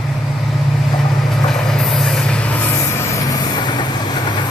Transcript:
(no speech)